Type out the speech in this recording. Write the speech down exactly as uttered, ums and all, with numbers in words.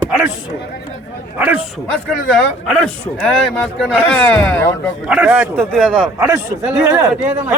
আড়াইশো, আড়াইশো, মাঝখানে যাও। আড়াইশো, এই মাঝখানে। আড়াইশো, দুই হাজার। আড়াইশো, দুই হাজার।